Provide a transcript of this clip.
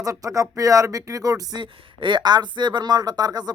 টাকা পেয়ার বিক্রি করছি। এই RCF এর মালটা তার কাছে।